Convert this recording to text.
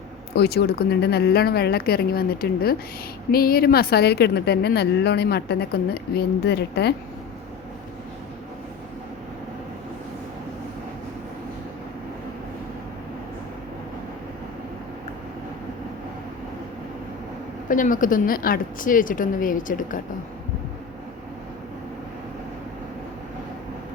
ഒഴിച്ച് കൊടുക്കുന്നുണ്ട്. നല്ലോണം വെള്ളമൊക്കെ ഇറങ്ങി വന്നിട്ടുണ്ട്. ഇനി ഈ ഒരു മസാലയിൽ കിടന്നിട്ട് തന്നെ നല്ലോണം ഈ മട്ടനൊക്കെ ഒന്ന് വെന്ത് വരട്ടെ. അപ്പോൾ നമുക്കിതൊന്ന് അടച്ച് വെച്ചിട്ടൊന്ന് വേവിച്ചെടുക്കാം കേട്ടോ.